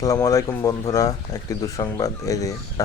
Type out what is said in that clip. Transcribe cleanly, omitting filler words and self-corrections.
আসসালামু আলাইকুম বন্ধুরা, একটি দুঃসংবাদ। এই যে।